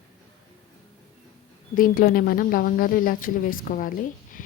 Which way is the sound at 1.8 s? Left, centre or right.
Left.